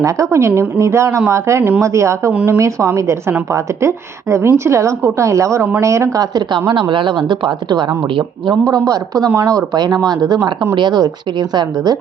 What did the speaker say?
கொஞ்சம் நிதானமாக நிம்மதியாக இன்னுமே சுவாமி தரிசனம் பார்த்துட்டு அந்த விஞ்சிலெல்லாம் கூட்டம் இல்லாமல் ரொம்ப நேரம் காத்திருக்காமல் நம்மளால் வந்து பார்த்துட்டு வர முடியும். ரொம்ப ரொம்ப அற்புதமான ஒரு பயணமாக இருந்தது. மறக்க முடியாத ஒரு எக்ஸ்பீரியன்ஸாக இருந்தது.